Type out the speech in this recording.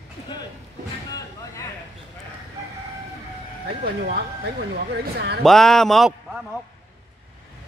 Đánh quả nhỏ, đánh quả nhỏ cứ đánh xa đó. 3-1. 3-1.